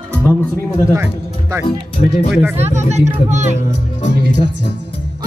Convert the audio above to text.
Vă mulțumim mult de tot. Stai. Mergem și noi să ne pregătim că vine invitația.